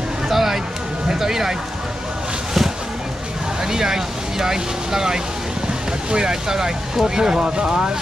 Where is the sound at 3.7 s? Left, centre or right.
Centre.